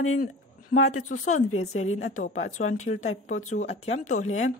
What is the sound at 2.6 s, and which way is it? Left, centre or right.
Speech, left.